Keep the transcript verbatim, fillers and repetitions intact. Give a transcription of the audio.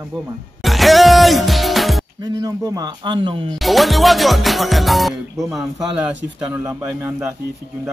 Boma. Ey. Mini noon Boma an noon. Ko woni waɗi on ni ko ela. Boma mi faala siftano lam ɓay mi anda fi fijunda.